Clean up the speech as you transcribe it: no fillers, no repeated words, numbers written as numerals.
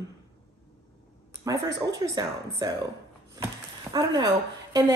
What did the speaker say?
my first ultrasound. So I don't know. And then